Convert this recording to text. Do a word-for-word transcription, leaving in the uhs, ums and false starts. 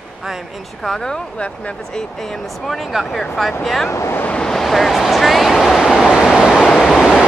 I'm in Chicago, left Memphis eight A M this morning, got here at five P M There's the train.